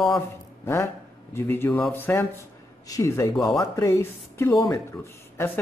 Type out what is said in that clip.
9, né? Dividiu 900, x é igual a 3 quilômetros. Essa